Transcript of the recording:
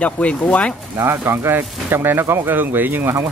Độc quyền của quán. Đó, còn cái trong đây nó có một cái hương vị nhưng mà không có.